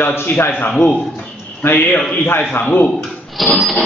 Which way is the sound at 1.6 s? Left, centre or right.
Left.